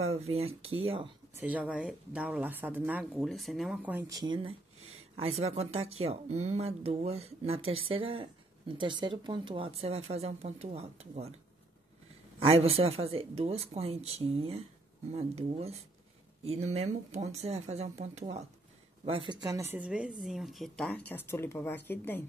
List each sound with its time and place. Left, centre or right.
0.0 s speech: right
1.4 s speech: centre; by 11.3 s right
12.4 s speech: right; by 22.2 s centre